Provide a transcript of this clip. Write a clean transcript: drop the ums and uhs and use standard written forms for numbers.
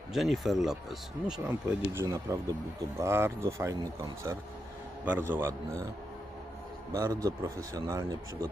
Jennifer Lopez. Muszę Wam powiedzieć, że naprawdę był to bardzo fajny koncert, bardzo ładny, bardzo profesjonalnie przygotowany.